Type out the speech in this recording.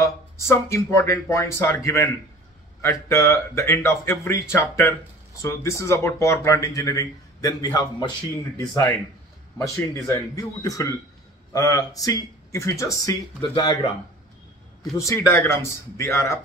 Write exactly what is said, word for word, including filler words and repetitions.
Uh, some important points are given at uh, the end of every chapter. So this is about power plant engineering. Then we have machine design. Machine design, beautiful. Uh, see, if you just see the diagram, if you see diagrams, they are